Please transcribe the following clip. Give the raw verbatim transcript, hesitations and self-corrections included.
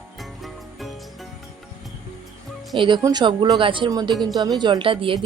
এই দেখুন, সবগুলো গাছের মধ্যে কিন্তু আমি জলটা দিয়ে।